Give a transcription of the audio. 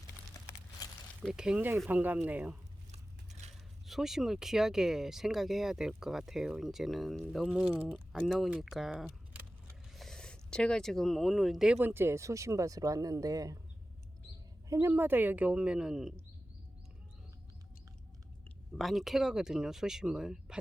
근데 굉장히 반갑네요. 소심을 귀하게 생각해야 될 것 같아요. 이제는 너무 안 나오니까. 제가 지금 오늘 네 번째 소심밭으로 왔는데 해년마다 여기 오면은 많이 캐가거든요. 소심을.